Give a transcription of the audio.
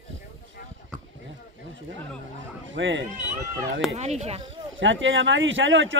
Bueno, otra vez. Amarilla. Ya tiene amarilla el 8.